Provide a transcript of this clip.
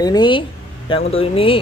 Ini yang untuk ini.